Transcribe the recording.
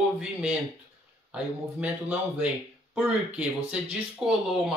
Movimento. Aí o movimento não vem. Por quê? Você descolou uma